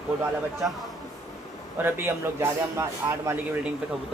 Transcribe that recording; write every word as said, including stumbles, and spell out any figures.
Coat वाला बच्चा। और अभी हम लोग जा रहे हैं हम आठ माले की बिल्डिंग पे कबूतर।